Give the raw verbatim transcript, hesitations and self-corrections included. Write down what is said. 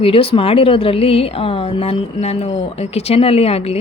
Videos ಮಾಡಿರೋದ್ರಲ್ಲಿ ನಾನು ನಾನು ಕಿಚನಲ್ಲಿ ಆಗಲಿ.